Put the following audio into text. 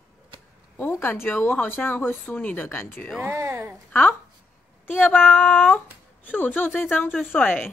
我感觉我好像会输你的感觉哦。好，第二包，所以我只有这张最帅。